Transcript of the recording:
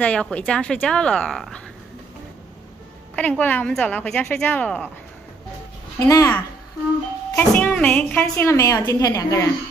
在要回家睡觉了，快点过来，我们走了，回家睡觉喽。米娜，开心了没？开心了没有？今天两个人。